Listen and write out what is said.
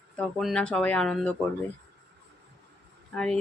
তখন না সবাই আনন্দ করবে। আর এই।